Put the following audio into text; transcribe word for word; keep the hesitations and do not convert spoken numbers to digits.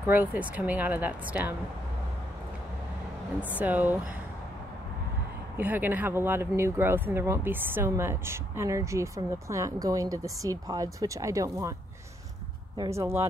Growth is coming out of that stem. And so you are gonna have a lot of new growth, and there won't be so much energy from the plant going to the seed pods, which I don't want. There's a lot.